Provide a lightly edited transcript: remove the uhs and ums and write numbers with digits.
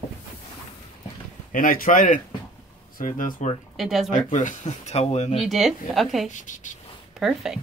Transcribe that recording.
And I tried it, so it does work. It does work? I put a towel in there. You did? Yeah. Okay. Perfect.